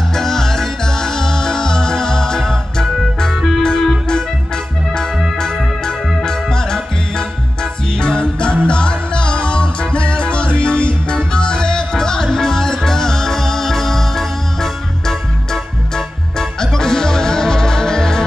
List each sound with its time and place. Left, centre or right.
0.1 s music: centre
3.3 s music: centre
3.6 s music: centre
5.4 s organ: centre
8.0 s music: left